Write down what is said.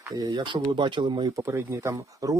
Якщо ви бачили мої попередні там.